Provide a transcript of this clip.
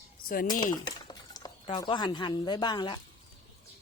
ส่วนนี้ เราก็หั่นไว้บ้างแล้ว